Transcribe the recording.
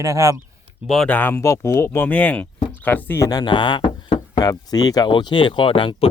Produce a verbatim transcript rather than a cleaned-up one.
นะครับบ่ดามบ่ผุบ่แม่งคัดซี่หนาๆครับสีก็โอเคข้อดังปึก